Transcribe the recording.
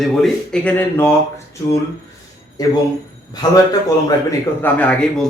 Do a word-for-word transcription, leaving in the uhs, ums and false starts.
বলি, এখানে নখ, চুল এবং ভালো একটা কলম রাখবেন, এই কথাটা আমি আগেই বলছি।